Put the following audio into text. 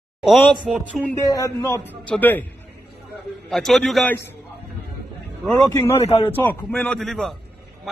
All for Tunde Ednut today. I told you guys, Roro King not the carry talk, may not deliver.